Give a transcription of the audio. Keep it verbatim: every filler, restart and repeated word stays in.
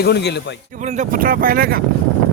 निघून गेलं पाहिजे. तिथपर्यंत पुतळा पाहिला का?